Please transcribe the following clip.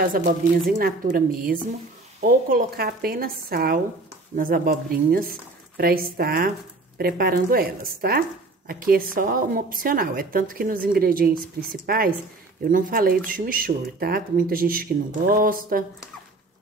As abobrinhas in natura mesmo, ou colocar apenas sal nas abobrinhas para estar preparando elas, tá? Aqui é só um opcional, é tanto que nos ingredientes principais eu não falei do chimichurri, tá? Tem muita gente que não gosta.